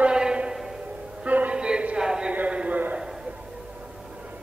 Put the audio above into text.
Groovy things happening everywhere.